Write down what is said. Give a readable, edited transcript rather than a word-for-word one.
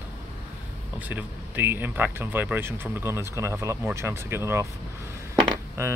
Obviously the impact and vibration from the gun is going to have a lot more chance of getting it off.